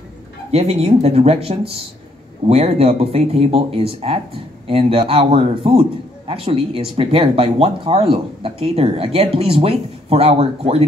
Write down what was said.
Giving you the directions where the buffet table is at, and our food actually is prepared by Juan Carlo, the caterer. Again, please wait for our coordinator.